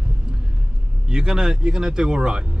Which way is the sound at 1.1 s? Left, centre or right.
Centre.